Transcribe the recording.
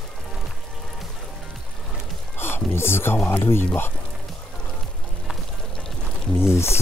水が悪いわ。水。